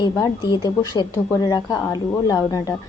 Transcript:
এবার দিয়ে দেবো সেদ্ধ করে রাখা আলু ও লাউ ডাঁটা।